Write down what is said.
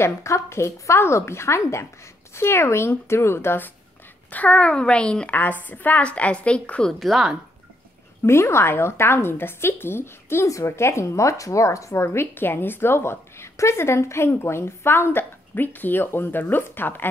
And Cupcake followed behind them, tearing through the terrain as fast as they could run. Meanwhile, down in the city, things were getting much worse for Rikki and his robot. President Penguin found Rikki on the rooftop.